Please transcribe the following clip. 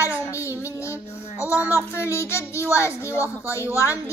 أعلم به مني. اللهم اغفر لي جدي وهزلي وخطئي وعمدي.